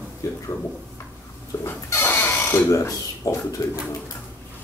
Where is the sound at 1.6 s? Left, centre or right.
Left.